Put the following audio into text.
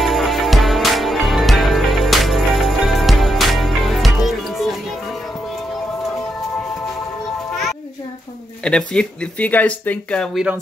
And if you guys think we don't